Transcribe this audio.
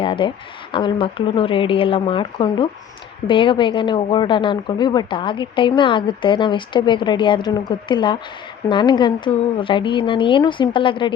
ಆದೆ. ಆಮೇಲೆ ಮಕ್ಕಳು ರೆಡಿ ಎಲ್ಲ ಮಾಡಿಕೊಂಡು ಬೇಗ ಬೇಗನೆ ಹೊರಡೋಣ ಅಂದ್ಕೊಂಡ್ವಿ. ಬಟ್ ಆಗಿದ್ದ ಟೈಮೇ ಆಗುತ್ತೆ, ನಾವು ಎಷ್ಟೇ ಬೇಗ ರೆಡಿ ಆದ್ರೂ ಗೊತ್ತಿಲ್ಲ. ನನಗಂತೂ ರೆಡಿ, ನಾನು ಏನು ಸಿಂಪಲಾಗಿ ರೆಡಿ.